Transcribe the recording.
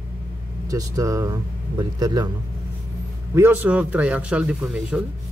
Just baliktad lang, no? We also have triaxial deformation.